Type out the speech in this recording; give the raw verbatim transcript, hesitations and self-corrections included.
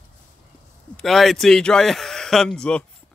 Alright, T, dry your hands off.